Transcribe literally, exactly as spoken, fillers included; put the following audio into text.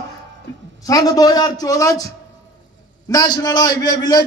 सन दो हज़ार चौदह च national highway village.